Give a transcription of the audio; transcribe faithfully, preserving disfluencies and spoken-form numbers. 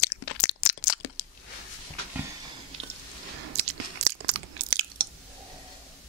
(no speech)